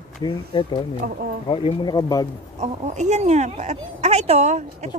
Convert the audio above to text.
Yung eto, ano yun? Oo. Yung mo nakabag. Oo, iyan nga. Ah, ito. Ito.